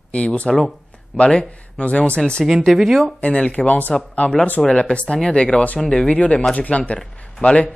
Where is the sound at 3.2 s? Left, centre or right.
Left.